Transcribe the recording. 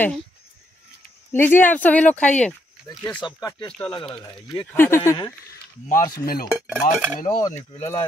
लीजिए आप सभी लोग खाइए। देखिए सबका टेस्ट अलग अलग है। ये खा रहे हैं मार्शमेलो और न्यूट्रेला।